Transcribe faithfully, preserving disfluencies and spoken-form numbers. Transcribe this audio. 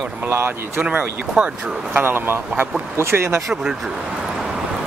有什么垃圾，就那边有一块纸，看到了吗？我还不不确定它是不是纸。